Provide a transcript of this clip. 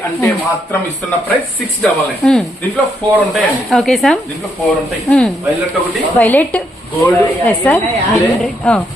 అంటే మాత్రం ఇస్తున్న ప్రైస్ 699. దీంట్లో ఫోర్ ఉంటాయండి. Okay sir. దీంట్లో ఫోర్ ఉంటాయి. వైలెట్ ఒకటి, violet, gold, yes sir.